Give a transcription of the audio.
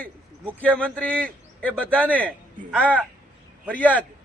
મુખ્યમંત્રી એ બધાને આ ફરિયાદ.